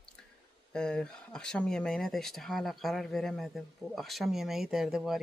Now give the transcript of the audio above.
Akşam yemeğine de işte hala karar veremedim. Bu akşam yemeği derdi var.